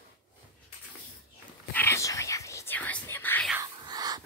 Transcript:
Хорошо, я видео снимаю.